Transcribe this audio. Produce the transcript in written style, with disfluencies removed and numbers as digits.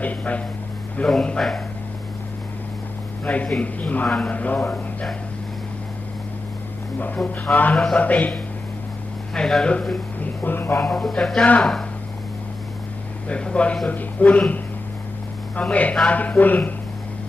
ติดไป หลงไป ในสิ่งที่มารมันล่อลวงใจ ว่าพุทธานุสติ ให้ระลึกถึงคุณของพระพุทธเจ้า โดยพระบริสุทธิ์ที่คุณ พระเมตตาที่คุณ